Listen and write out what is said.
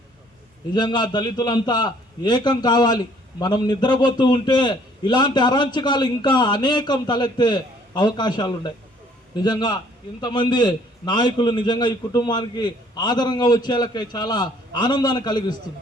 నిజంగా దళితులంతా ఏకం కావాలి. మనం నిద్రపోతూ ఉంటే ఇలాంటి అరాచకాలు ఇంకా అనేకం తలెత్తే అవకాశాలు ఉన్నాయి. నిజంగా ఇంతమంది నాయకులు నిజంగా ఈ కుటుంబానికి ఆదరంగా వచ్చేలకే చాలా ఆనందాన్ని కలిగిస్తుంది.